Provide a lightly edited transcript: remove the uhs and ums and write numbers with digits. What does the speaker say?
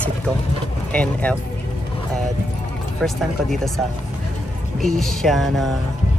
Ko, NF. At first time ko dito sa Asiana.